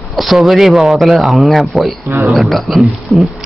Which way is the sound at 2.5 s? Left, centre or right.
Centre.